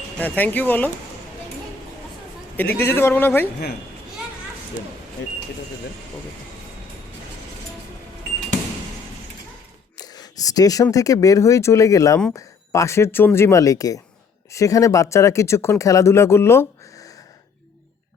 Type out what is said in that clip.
হ্যাঁ, thank you বলো। এদিক দিয়ে যেতে পারবো না ভাই? হ্যাঁ, দেন, এটাতে দেন। স্টেশন থেকে বের হয়ে চলে গেলাম পাশের চন্দ্রিমা লেকে। সেখানে বাচ্চারা কিছুক্ষণ খেলাধুলা করলো।